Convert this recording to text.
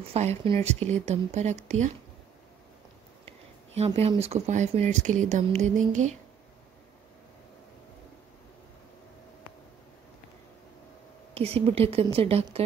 5 minutes के लिए दम पर रख दिया। यहाँ पे हम इसको 5 मिनट्स के लिए दम दे देंगे। किसी भी ढक्कन से ढक कर।